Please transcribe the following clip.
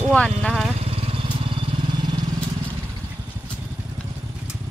อ้วนนะคะ